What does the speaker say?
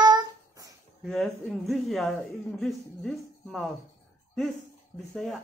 Yes, English, yeah. English, this mouth. This Bisaya.